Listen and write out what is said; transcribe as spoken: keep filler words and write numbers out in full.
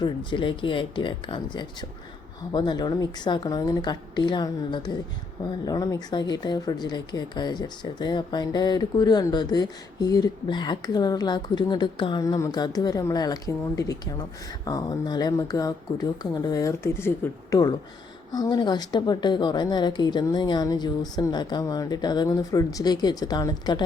ഫ്രിഡ്ജിലേക്ക് കയറ്റി വെക്കാമെന്ന് വിചാരിച്ചു. അപ്പോൾ നല്ലോണം മിക്സ് ആക്കണം, ഇങ്ങനെ കട്ടിയിലാണുള്ളത്. അപ്പോൾ നല്ലോണം മിക്സ് ആക്കിയിട്ട് ഫ്രിഡ്ജിലേക്ക് വെക്കാൻ വിചാരിച്ചത്. അപ്പോൾ അതിന്റെ ഒരു കുരു കണ്ടു, അത് ഈ ഒരു ബ്ലാക്ക് കളറുള്ള ആ കുരു ഇങ്ങോട്ട് കാണണം നമുക്ക്. അതുവരെ നമ്മൾ ഇളക്കിക്കൊണ്ടിരിക്കണം, എന്നാലേ നമുക്ക് ആ കുരുവൊക്കെ അങ്ങോട്ട് വേർതിരിച്ച് കിട്ടുള്ളൂ. അങ്ങനെ കഷ്ടപ്പെട്ട് കുറേ നേരമൊക്കെ ഇരുന്ന് ഞാൻ ജ്യൂസ് ഉണ്ടാക്കാൻ വേണ്ടിയിട്ട് അതങ്ങനെ ഫ്രിഡ്ജിലേക്ക് വെച്ച് തണുക്കട്ടെ.